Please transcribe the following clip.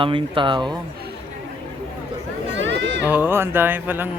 Daming tao. Oo, ang dami palang.